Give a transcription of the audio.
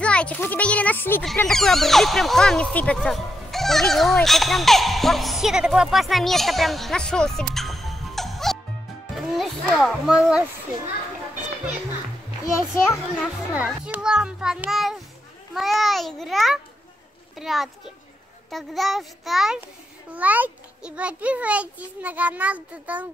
Зайчик, мы тебя еле нашли, тут прям такой обрыв, прям камни сыпятся. Ой-ой-ой, тут прям вообще-то такое опасное место прям нашел себе. Ну все, молодцы. Я всех нашла. Если вам понравилась моя игра прятки, тогда ставь лайк и подписывайтесь на канал Тутан.